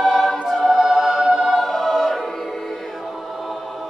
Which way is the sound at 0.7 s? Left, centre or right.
Centre.